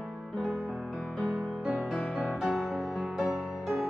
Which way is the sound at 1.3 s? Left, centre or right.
Right.